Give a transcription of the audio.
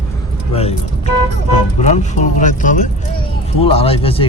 Very good. হ্যাঁ, ঘুরান, ফুল ঘুরাইতে হবে, ফুল আড়াই পেঁচে।